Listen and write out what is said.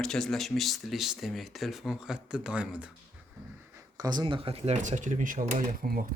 Mərkəzləşmiş istilik sistemi, telefon xətti daimidir. Qazın da xətləri çəkilib, inşallah yaxın vaxt.